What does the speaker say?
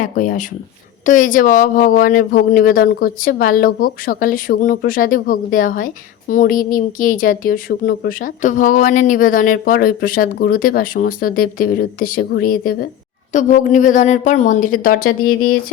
একই আসন। তো এই যে বাবা ভগবানের ভোগ নিবেদন করছে, বাল্যভোগ। সকালে শুকনো প্রসাদই ভোগ দেওয়া হয়, মুড়ি নিমকি এই জাতীয় শুকনো প্রসাদ। তো ভগবানের নিবেদনের পর ওই প্রসাদ গুরুদেব আর সমস্ত দেবদেবীর উদ্দেশ্যে ঘুরিয়ে দেবে। তো ভোগ নিবেদনের পর মন্দিরের দরজা দিয়ে দিয়েছে।